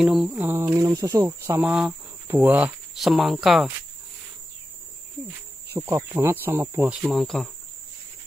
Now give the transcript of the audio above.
Minum susu sama buah semangka. Suka banget sama buah semangka.